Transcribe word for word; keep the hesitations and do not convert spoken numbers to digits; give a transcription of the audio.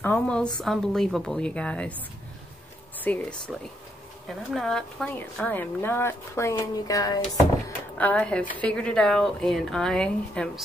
Almost unbelievable, you guys. Seriously. And I'm not playing. I am not playing, you guys. I have figured it out, and I am